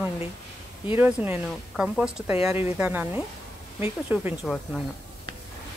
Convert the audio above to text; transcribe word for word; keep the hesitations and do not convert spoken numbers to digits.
అండి. ఈరోజు నేను కంపోస్ట్ తయారీ విధానాన్ని మీకు చూపించబోతున్నాను.